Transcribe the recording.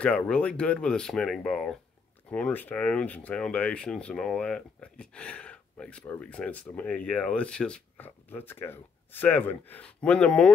Out really good with a smithing ball. Cornerstones and foundations and all that. Makes perfect sense to me. Yeah, let's go. 7. When the